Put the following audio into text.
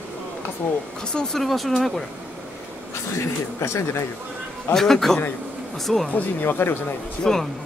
仮装。仮装する場所じゃないこれ。仮装じゃねえよ。ガシャンじゃないよ。RIP じゃないよ。あ、そうなの。個人に分かれよじゃないよ。そうなんだ。